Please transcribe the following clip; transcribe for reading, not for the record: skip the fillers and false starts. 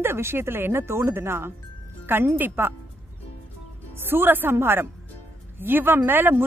இந்த விஷயத்துல என்ன தோணுதுன்னா, கண்டிப்பா சூரசம்ஹாரம் இவன் மேல.